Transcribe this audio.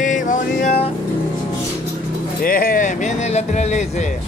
Vamos, niña. Bien, bien el lateral ese.